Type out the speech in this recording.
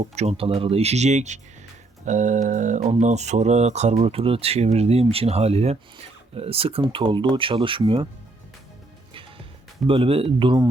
Contaları değişecek. Ondan sonra karbüratörü çevirdiğim için haliyle sıkıntı oldu. Çalışmıyor. Böyle bir durum.